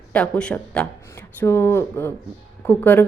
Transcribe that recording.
टाकू शकता. So cooker.